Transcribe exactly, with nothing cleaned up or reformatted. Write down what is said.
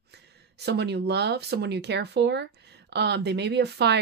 Someone you love, someone you care for. Um, they may be a fire.